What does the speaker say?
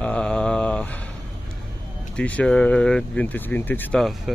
T-shirt, vintage stuff.